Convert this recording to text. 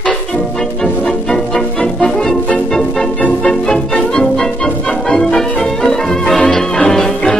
(no speech)